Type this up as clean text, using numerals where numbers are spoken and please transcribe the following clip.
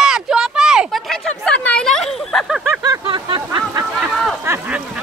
អត់ជាប់ទេ បើថាឈប់សិនណៃហ្នឹង។